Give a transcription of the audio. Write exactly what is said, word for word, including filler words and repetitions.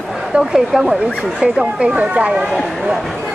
都可以跟我一起推动非核家园的理念。